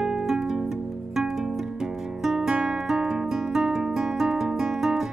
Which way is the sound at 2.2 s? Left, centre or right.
Centre.